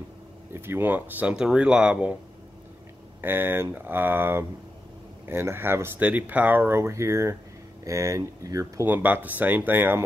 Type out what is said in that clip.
If you want something reliable and have a steady power over here, and you're pulling about the same thing I'm